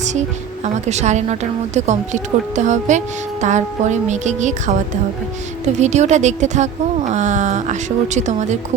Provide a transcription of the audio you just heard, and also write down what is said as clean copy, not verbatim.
আমাকে 9:30টার মধ্যে কমপ্লিট করতে হবে, তারপরে মেয়েকে গিয়ে খাওয়াতে হবে। তো ভিডিওটা দেখতে থাকো, আশা করছি তোমাদের খুব।